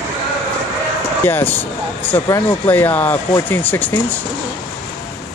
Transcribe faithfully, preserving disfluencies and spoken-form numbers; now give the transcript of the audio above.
Yes. So Fran will play uh, fourteen sixteens. Mm-hmm.